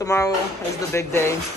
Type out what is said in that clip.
Tomorrow is the big day.